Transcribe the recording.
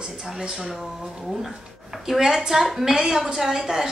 Echarle solo una. Y voy a echar media cucharadita de